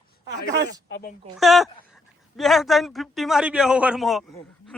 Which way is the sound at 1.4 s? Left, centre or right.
Centre.